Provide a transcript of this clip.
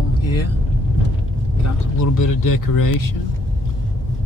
Here, got a little bit of decoration.